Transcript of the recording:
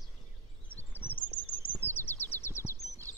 (no speech)